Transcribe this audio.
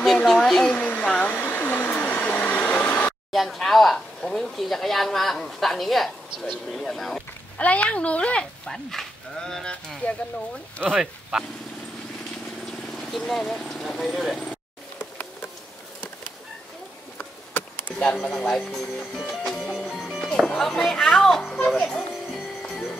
เย็นจริงๆ ไม่หนาวมัน ยันเช้าอ่ะผมวิ่งขี่จักรยานมาสั่นอย่างเงี้ย อะไรย่างหนูด้วย ฝัน เกี่ยวกับหนู เอ้ย กินได้ไหม จันมาตั้งหลายปี เขาไม่เอา